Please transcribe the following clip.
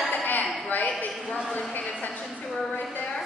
At the end, right? That you weren't really paying attention to her right there.